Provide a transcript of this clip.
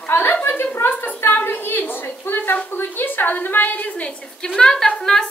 Але потім просто ставлю інший, коли там холодніше, але немає різниці. В кімнатах в нас.